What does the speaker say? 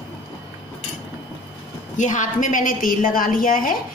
ये हाथ में मैंने तेल लगा लिया है।